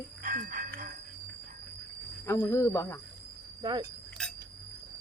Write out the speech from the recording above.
เอามือฮื้อบอกล่ะ ได้